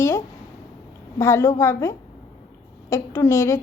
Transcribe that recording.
দিয়ে ভালোভাবে একটু নেড়ে।